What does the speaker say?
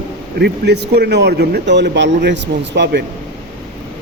Replace করে নেওয়ার জন্য, তাহলে ভালো রেসপন্স পাবেন।